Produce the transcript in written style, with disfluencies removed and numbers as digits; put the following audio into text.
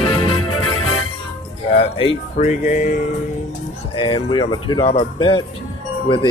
Got 8 free games, and we on a $2 bet with the